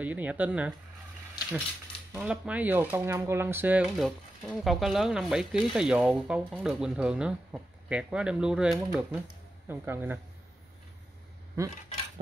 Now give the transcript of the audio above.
Nó nhẹ tinh nè. Nó lắp máy vô câu ngâm, câu lăng xê cũng được, câu cá lớn 5-7 kg cá dồ câu cũng được bình thường nữa, hoặc kẹt quá đem lưu rê cũng được nữa, không cần rồi nè. Ừ.